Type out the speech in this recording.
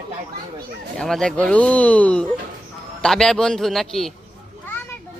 আমাদের গরু তাবের বন্ধু নাকি?